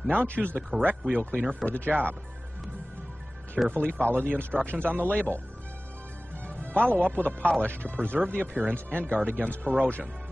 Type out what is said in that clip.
Now choose the correct wheel cleaner for the job. Carefully follow the instructions on the label. Follow up with a polish to preserve the appearance and guard against corrosion.